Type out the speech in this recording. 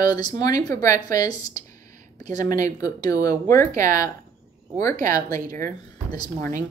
So this morning for breakfast, because I'm going to go do a workout later this morning.